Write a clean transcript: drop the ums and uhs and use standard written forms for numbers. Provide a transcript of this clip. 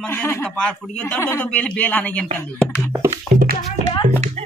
मंगे ने कपार फूट गयो, दौड़, दौड़, दौड़, बेल आने के कर ली।